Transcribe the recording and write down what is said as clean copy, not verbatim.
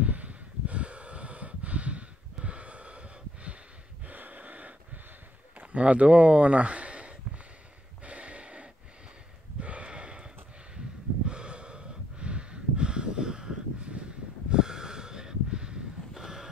Madonna.